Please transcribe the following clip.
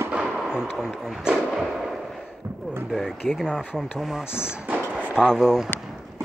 Und der Gegner von Thomas, Pavel.